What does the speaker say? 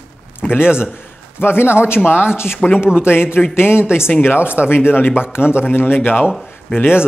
Beleza? Vai vir na Hotmart, escolher um produto aí entre 80 e 100 graus, está vendendo ali bacana, está vendendo legal, beleza?